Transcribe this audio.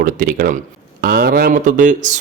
കൊടുത്തിരിക്കണം. ആറാമത്തത്.